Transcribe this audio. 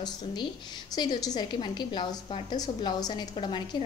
వస్తుంది. సో ఇది వచ్చేసరికి మనకి blouse part. So blouse అనేది కూడా మనకి